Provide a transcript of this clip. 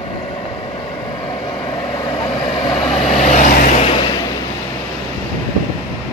(no speech)